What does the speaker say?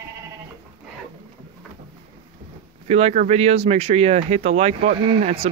If you like our videos, make sure you hit the like button and